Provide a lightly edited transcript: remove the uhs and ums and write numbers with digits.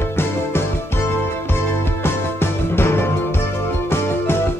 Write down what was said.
(no speech)